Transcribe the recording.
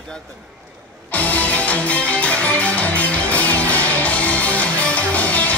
జాగ్రత్తగా.